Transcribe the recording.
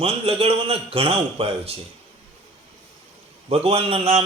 મન લગાડવાના ઘણા ઉપાયો છે. ભગવાનના નામ.